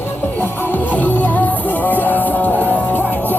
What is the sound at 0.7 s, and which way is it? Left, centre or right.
Music, left.